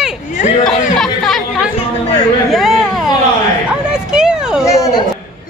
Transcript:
We are going to break the longest online record. Yeah. Oh, that's cute. Yeah.